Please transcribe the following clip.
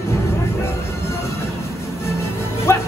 Weapon.